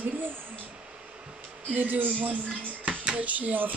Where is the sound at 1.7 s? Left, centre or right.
Right.